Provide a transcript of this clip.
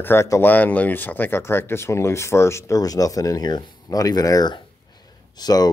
Cracked the line loose. I think I cracked this one loose first. There was nothing in here, not even air. So.